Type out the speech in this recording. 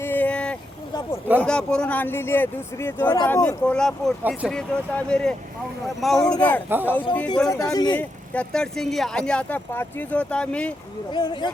तुळजापूरहून आणलेली आहे. दुसरी जोत आम्ही कोल्हापूर, तिसरी जोत आम्ही माहुरगड, चौथी जोत आम्ही चत्तरसिंगी आणि आता पाचवी जोत आम्ही.